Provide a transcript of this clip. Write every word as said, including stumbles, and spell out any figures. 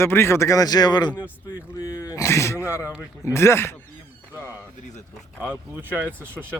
Я приїхав, таке наче я верну. Не встигли ветеринара викликати. Да. Щоб їм Да. підрізати трошки. А виходить, що зараз.